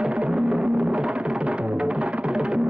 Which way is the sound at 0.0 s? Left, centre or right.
Right.